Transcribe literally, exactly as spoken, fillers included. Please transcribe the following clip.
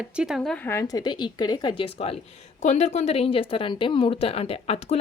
ఖచ్చితంగా హ్యాండ్స్ అయితే ఇక్కడే కట్ చేసుకోవాలి. కొందరు కొందరు ఏం చేస్తారంటే ముడత అంటే అతుకులు.